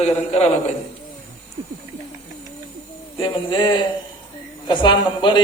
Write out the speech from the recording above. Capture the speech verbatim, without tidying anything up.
करायला पाहिजे. ते म्हणजे कसा नंबर.